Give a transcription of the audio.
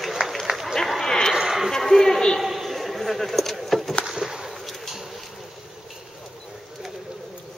バッター桜木。